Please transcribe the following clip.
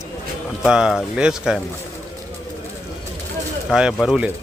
అంత లేస్ కాయ అన్నమాట, కాయ బరువు లేదు.